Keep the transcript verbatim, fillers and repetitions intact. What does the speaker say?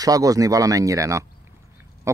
Slagozni valamennyire, na.